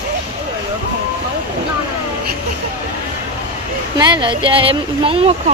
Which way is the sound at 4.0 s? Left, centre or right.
Centre.